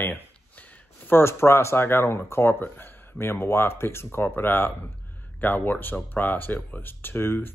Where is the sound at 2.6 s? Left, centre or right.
Left.